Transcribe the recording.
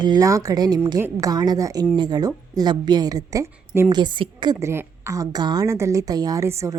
ಎಲ್ಲ ಕಡೆ ನಿಮಗೆ ಗಾಣದ ಎಣ್ಣೆಗಳು ಲಭ್ಯ ಇರುತ್ತೆ. ನಿಮಗೆ ಸಿಕ್ಕಿದ್ರೆ ಆ ಗಾಣದಲ್ಲಿ ತಯಾರಿಸೋ.